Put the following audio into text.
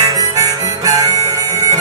(no speech)